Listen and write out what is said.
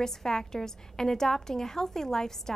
Risk factors and adopting a healthy lifestyle.